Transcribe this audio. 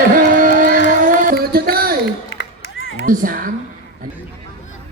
โหเปิดจะได้ ที่สาม